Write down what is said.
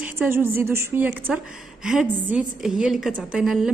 تحتاجوا تزيدوا شوية أكثر، هاد الزيت هي اللي كتعطينا.